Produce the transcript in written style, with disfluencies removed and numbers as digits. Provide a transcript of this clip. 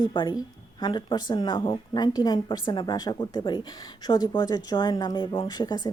পারি, 100% না হোক 99% আমরা আশা করতে পারি সজীব ওয়াজেদ জয়ের নামে এবং শেখ হাসিনা।